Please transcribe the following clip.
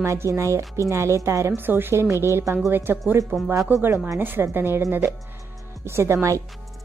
G Nair. പിന്നാലെ താരം social മീഡിയയിൽ പങ്കുവച്ച കുറിപ്പും വാക്കുകളുമാണ് ശ്രദ്ധ നേടുന്നത്. വിശദമായി.